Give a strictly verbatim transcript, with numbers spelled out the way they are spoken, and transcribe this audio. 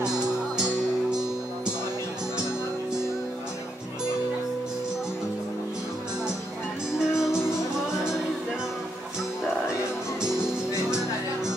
Dalawa lang tayo.